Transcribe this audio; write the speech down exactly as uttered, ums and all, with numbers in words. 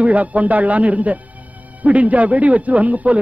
விழா கொண்டாடலான்னு இருந்தேன். விடிஞ்சா வெடி வச்சிருவானுங்க போல.